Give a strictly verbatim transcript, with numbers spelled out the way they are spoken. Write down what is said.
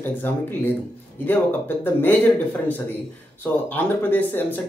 ఎగ్జామ్కి లేదు. ఇదే ఒక పెద్ద మేజర్ డిఫరెన్స్ అది. సో ఆంధ్రప్రదేశ్ ఎంసెట్.